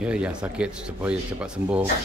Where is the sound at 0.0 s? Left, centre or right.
Centre.